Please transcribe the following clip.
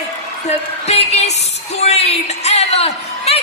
The biggest scream ever. Make